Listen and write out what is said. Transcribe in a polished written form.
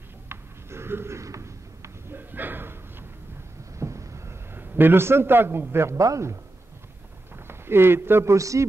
Mais le syntagme verbal est impossible.